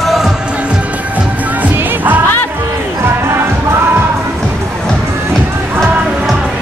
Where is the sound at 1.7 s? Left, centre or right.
Right.